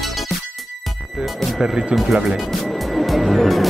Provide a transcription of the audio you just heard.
Un perrito inflable.